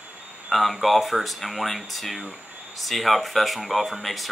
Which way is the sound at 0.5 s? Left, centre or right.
Centre.